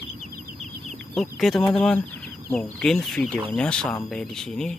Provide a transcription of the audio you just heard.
Oke teman-teman, mungkin videonya sampai di sini.